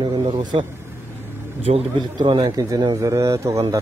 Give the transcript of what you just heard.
Жөнөгөндөр болсо, жолду билип туруп, анан кийин жөнөңүздөр, туугандар.